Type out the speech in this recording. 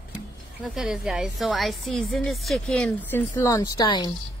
Look at this, guys. So I seasoned this chicken since lunchtime.